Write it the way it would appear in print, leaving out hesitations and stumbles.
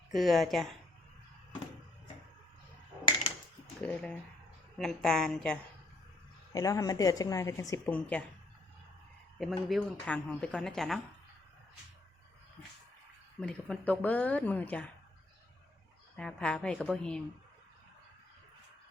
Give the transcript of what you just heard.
เกลือจ้ะ เกลือแล้วน้ำตาลจ้ะ ให้เราให้มันเดือดจักหน่อยก็จังสิปรุงจ้ะ เดี๋ยวมึงวิวข้างๆห้องไปก่อนนะจ๊ะเนาะ มื้อนี้ก็ฝนตกเบิดมื้อจ้ะ ตากผ้าไผก็บ่แห้ง